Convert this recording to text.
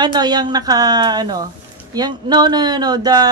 Ano, yung naka, ano, yung, no, the